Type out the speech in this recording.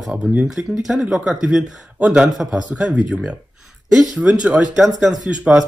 Auf Abonnieren klicken, die kleine Glocke aktivieren und dann verpasst du kein Video mehr. Ich wünsche euch ganz, ganz viel Spaß.